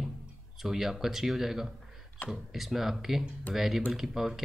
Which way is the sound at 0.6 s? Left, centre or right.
Centre.